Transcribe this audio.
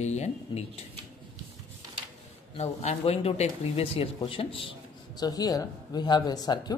And NEET. Now I am going to take previous year's questions. So here we have a circuit.